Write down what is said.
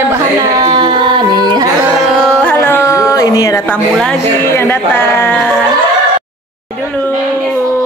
Mbak Hana. Nih, halo, halo. Ini ada tamu lagi yang datang. Dulu.